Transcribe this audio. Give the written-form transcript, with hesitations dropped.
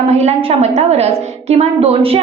महिलांच्या मतावरच किमान 200.